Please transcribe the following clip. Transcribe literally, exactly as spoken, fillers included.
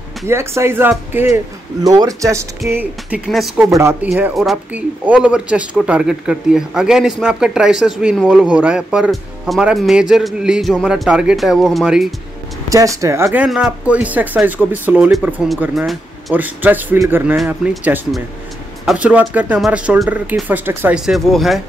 ये एक्सरसाइज आपके lower chest की थिकनेस को बढ़ाती है और आपकी all over chest को टारगेट करती है। अगेन इसमें आपका ट्राइसेप्स भी इन्वॉल्व हो रहा है, पर हमारा मेजरली जो हमारा टारगेट है वो हमारी चेस्ट है। अगेन आपको इस एक्सरसाइज को भी स्लोली परफॉर्म करना है और स्ट्रेच फील करना है अपनी चेस्ट में। अब शुरुआत करते हैं हमारा शोल्डर की फर्स्ट एक्सरसाइज से, वो है।